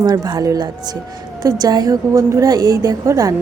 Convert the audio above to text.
আমার ভালো লাগছে। তো যাই হোক বন্ধুরা, এই দেখো রান্না।